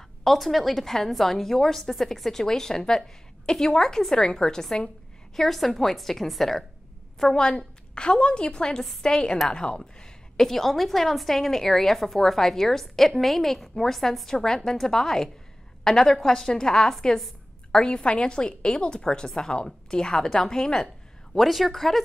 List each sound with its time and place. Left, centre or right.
0.2 s a woman's voice: centre
7.2 s a woman's voice: centre
10.3 s a woman's voice: centre
21.4 s speech: centre